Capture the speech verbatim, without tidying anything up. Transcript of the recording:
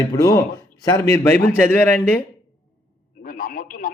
ఇప్పుడు సార్, మీరు బైబిల్ చదివారండి? మీరు నమ్మొచ్చు.